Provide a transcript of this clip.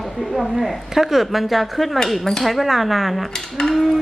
ที่เอื้อมนี่แหละ ถ้าเกิดมันจะขึ้นมาอีกมันใช้เวลานานอะ